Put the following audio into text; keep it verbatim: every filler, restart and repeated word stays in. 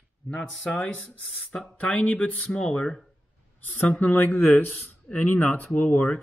Nut size, tiny bit smaller, something like this. Any nut will work.